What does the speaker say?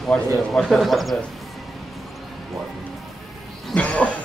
Watch this, watch this, watch this. Watching.